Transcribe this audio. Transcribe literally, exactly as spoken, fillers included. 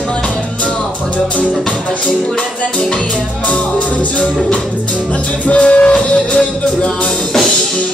ما خدا پاشی پور زندگی ما. The truth and defend the right.